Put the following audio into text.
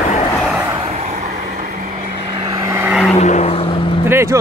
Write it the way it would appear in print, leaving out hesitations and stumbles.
3 de